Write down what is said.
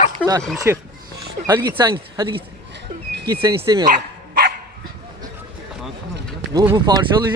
Sakin, bir şey yok. Hadi git sen git. Hadi git. Git, sen istemiyorlar. Bu parçalayacak.